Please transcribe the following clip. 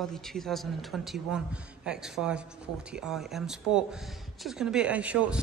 The 2021 X5 40i M Sport. It's just going to be a short